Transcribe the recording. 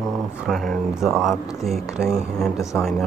Friends, आप देख रहे हैं डिज़ाइनर।